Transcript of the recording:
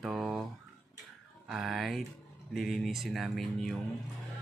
Ito ay lilinisin namin yung